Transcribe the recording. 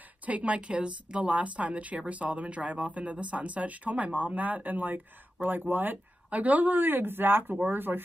Take my kids the last time that she ever saw them and drive off into the sunset. She told my mom that, and like, we're like, what? Like, those were the exact words like